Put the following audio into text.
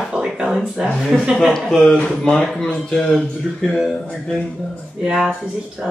Val ik al in slaap. Heeft dat te maken met je drukke agenda? Ja, het is echt wel.